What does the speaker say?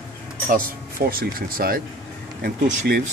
Has 4 silks inside and 2 sleeves.